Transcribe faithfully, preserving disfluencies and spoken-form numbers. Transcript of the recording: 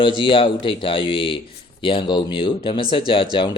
တော်ကြီးအား ဦးထိပ်ထား၍ ရန်ကုန်မြို့ ဓမ္မစကြာကျောင်း